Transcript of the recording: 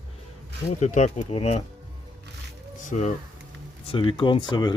От і так от вона, це віконце виглядає.